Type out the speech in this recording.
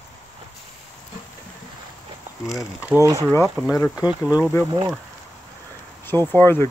Go ahead and close her up and let her cook a little bit more. So far the